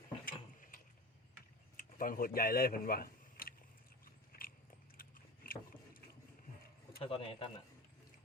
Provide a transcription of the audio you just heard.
ตอนโคตรใหญ่เลยเพิ่นว่า เธอตอนไหนตั้นอ่ะ